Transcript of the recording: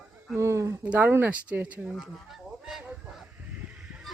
দারুণ আসছে ছবিগুলো।